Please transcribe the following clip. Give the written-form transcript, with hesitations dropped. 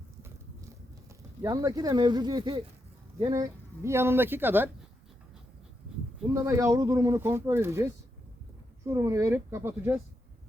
Yandaki de mevcudiyeti gene bir yanındaki kadar. Bunda da yavru durumunu kontrol edeceğiz. Şurubunu verip kapatacağız.